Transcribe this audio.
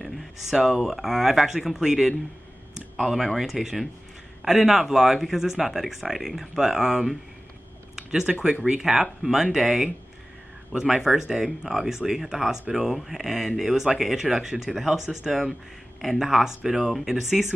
So I've actually completed all of my orientation. I did not vlog because it's not that exciting, but just a quick recap. Monday was my first day, obviously, at the hospital, and it was like an introduction to the health system and the hospital. And the C-suite.